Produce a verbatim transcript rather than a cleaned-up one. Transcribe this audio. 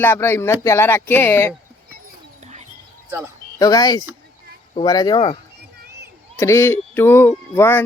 એટલે આપણે એમને જ પહેલા રાખીએ. ચાલો. તો ગાઈસ, ઉભા રહેજો. Three, two, one.